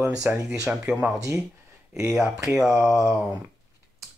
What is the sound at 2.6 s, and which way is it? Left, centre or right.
Speech, centre.